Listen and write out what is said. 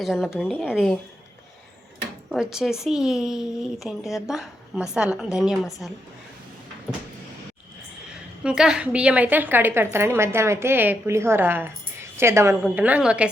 జొన్న పిండి. అది వచ్చేసి ఇదేంటిదబ్బా, మసాలా, ధనియా మసాలా. ఇంకా బియ్యం అయితే కడిగి పెడతానండి. మధ్యాహ్నం అయితే పులిహోర చేద్దాం అనుకుంటున్నా. ఒకే.